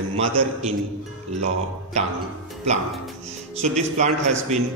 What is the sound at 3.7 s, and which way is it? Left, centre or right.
Speech, right.